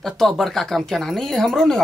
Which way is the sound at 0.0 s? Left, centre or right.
Centre.